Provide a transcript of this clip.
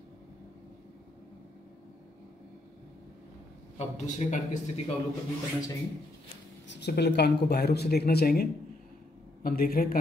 अब दूसरे कान की स्थिति का अवलोकन भी करना चाहेंगे। सबसे पहले कान को बाहर रूप से देखना चाहेंगे। हम देख रहे हैं।